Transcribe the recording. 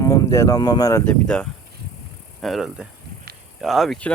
Mondial almam herhalde bir daha. Herhalde. Ya abi kilo.